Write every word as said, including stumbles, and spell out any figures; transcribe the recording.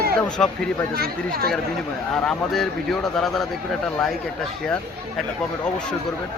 একদম সব ফ্রি পাইতেছেন তিরিশ টাকার বিনিময়ে। আর আমাদের ভিডিওটা যারা যারা দেখবেন, একটা লাইক, একটা শেয়ার, একটা কমেন্ট অবশ্যই করবেন।